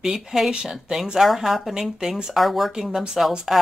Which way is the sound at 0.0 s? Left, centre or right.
Centre.